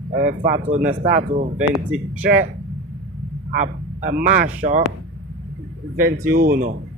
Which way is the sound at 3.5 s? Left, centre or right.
Right.